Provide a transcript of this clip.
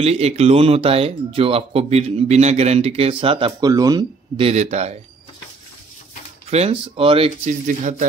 एक लोन होता है जो आपको बिना गारंटी के साथ आपको लोन दे देता है। फ्रेंड्स, और एक चीज़ दिखाता।